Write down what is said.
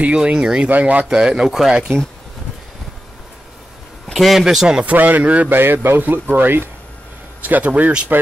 Peeling or anything like that, no cracking. Canvas on the front and rear bed both look great. It's got the rear spare.